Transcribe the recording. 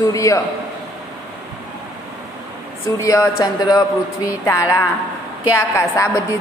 સૂર્ય, ચંદ્ર, પૃથ્વી, તારા કે આકાશ, આ બધી.